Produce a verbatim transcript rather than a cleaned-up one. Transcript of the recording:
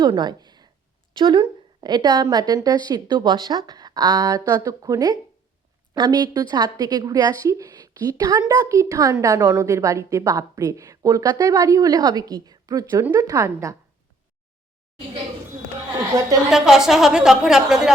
নয়। চলুন, এটা মাটনটা সিদ্ধ বসাক, আর ততক্ষণে আমি একটু ছাদ থেকে ঘুরে আসি। কি ঠান্ডা, কি ঠান্ডা ননদের বাড়িতে, বাপরে! কলকাতায় বাড়ি হলে হবে কি, প্রচণ্ড ঠান্ডা। মাটনটা কষা হবে তখন আপনাদের।